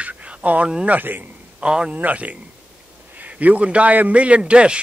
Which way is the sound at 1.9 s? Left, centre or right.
Right.